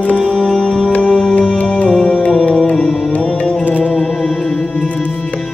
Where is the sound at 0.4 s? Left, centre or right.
Centre.